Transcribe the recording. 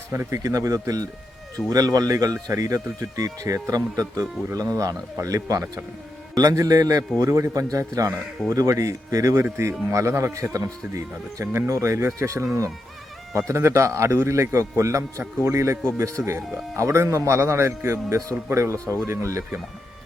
സ്മരിപ്പിക്കുന്ന വിധത്തിൽ ചൂരൽ വള്ളികൾ ശരീരത്തിൽ ചുറ്റി ക്ഷേത്രമുറ്റത്ത് ഉരുളുന്നതാണ് പള്ളിപ്പാന ചടങ്ങ്. കൊല്ലം ജില്ലയിലെ പോരുവഴി പഞ്ചായത്തിലാണ് പോരുവഴി പെരുവരുത്തി മലനട ക്ഷേത്രം സ്ഥിതി ചെയ്യുന്നത്. ചെങ്ങന്നൂർ റെയിൽവേ സ്റ്റേഷനിൽ നിന്നും പത്തനംതിട്ട അടൂരിലേക്കോ കൊല്ലം ചക്കുവള്ളിയിലേക്കോ ബസ് കയറുക. അവിടെ നിന്നും മലനടയിലേക്ക് ബസ് ഉൾപ്പെടെയുള്ള സൗകര്യങ്ങൾ ലഭ്യമാണ്.